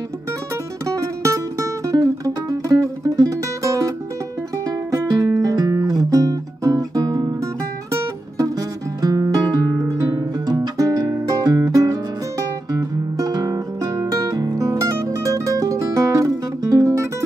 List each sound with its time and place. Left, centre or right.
0.8 s music: right
4.9 s music: right
8.4 s music: right
10.4 s music: right